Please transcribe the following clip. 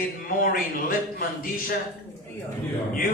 Maureen Lipman Disha. New.